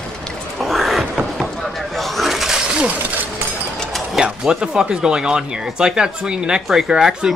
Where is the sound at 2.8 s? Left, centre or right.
Right.